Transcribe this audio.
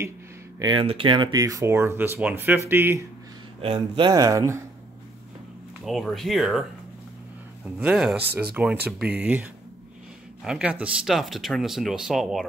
And the canopy for this 150. And then over here, this is going to be, I've got the stuff to turn this into a saltwater.